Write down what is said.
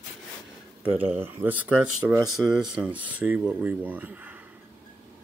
But let's scratch the rest of this and see what we want.